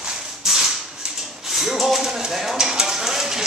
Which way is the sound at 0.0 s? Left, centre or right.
Centre.